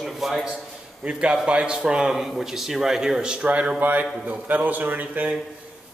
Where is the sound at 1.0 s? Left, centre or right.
Centre.